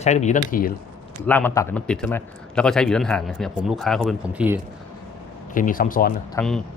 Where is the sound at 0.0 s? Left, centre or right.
Left.